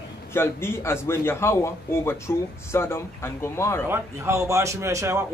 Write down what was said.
Shall be as when Yahweh overthrew Sodom and Gomorrah. What? Yahweh Bahasham Yahawashi.